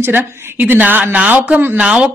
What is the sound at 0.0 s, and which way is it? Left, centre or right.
Speech, right.